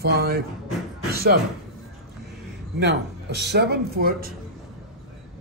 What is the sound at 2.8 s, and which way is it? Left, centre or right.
Speech, right.